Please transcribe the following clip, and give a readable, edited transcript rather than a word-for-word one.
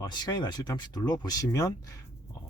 시간이 나실 때 한 번씩 눌러보시면